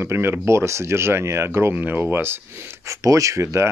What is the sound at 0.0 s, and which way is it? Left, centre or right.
Speech, right.